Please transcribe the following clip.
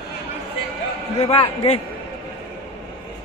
Nggih, Pak, nggih.